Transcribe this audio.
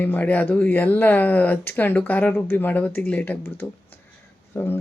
ಮಾಡಿ ಅದು ಎಲ್ಲ ಹಚ್ಕೊಂಡು ಖಾರ ರುಬ್ಬಿ ಮಾಡೋ ಹೊತ್ತಿಗೆ ಲೇಟಾಗಿಬಿಡ್ತು. ಸೊ.